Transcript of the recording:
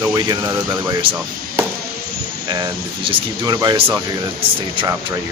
No way getting out of the belly by yourself. And if you just keep doing it by yourself, you're going to stay trapped right here.